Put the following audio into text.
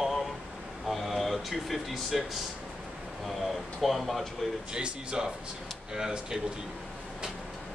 QAM 256 QAM modulated. JC's office has cable TV.